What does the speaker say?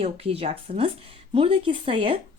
Okuyacaksınız. Buradaki sayı